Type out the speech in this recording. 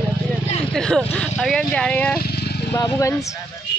तो अभी हम जा रहे हैं बाबूगंज।